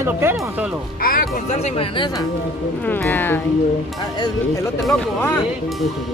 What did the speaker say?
¿Lo quiere o solo? Ah, con salsa y mayonesa. Ay. Ah, es elote loco, ah.